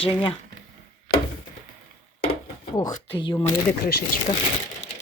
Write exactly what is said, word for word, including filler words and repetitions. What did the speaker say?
Женя. Ох ти, ё-моё, де кришечка?